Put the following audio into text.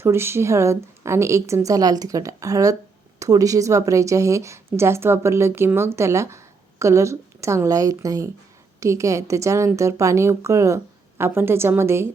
थोडीशी हळद आणि 1 चमचा लाल तिखट. हळद थोडीशीच वापरायची आहे, जास्त वापरलं की मग त्याला कलर चांगला येत नाही. ठीक आहे. त्याच्यानंतर पाणी उकळलं, आपण त्याच्यामध्ये.